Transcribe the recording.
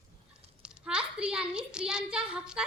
हा स्त्रियांनी स्त्रियांच्या हक्का.